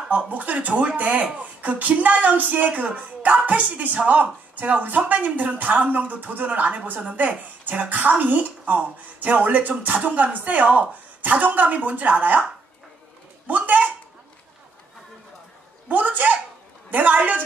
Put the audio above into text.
목소리 좋을 때 그 김난영 씨의 그 카페 CD처럼 제가 우리 선배님들은 단 한 명도 도전을 안 해보셨는데 제가 감히 제가 원래 좀 자존감이 세요. 자존감이 뭔 줄 알아요? 뭔데? 모르지? 내가 알려줄게.